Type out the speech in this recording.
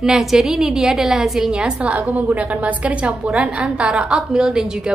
Nah, jadi ini dia adalah hasilnya setelah aku menggunakan masker campuran antara oatmeal dan juga